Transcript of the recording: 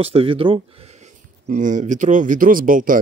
Просто ведро с болтами.